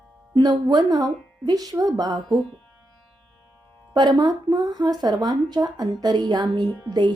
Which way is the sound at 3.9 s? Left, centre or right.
Right.